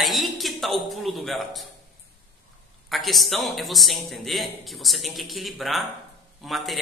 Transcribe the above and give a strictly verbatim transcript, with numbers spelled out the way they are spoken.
Aí que está o pulo do gato. A questão é você entender que você tem que equilibrar material.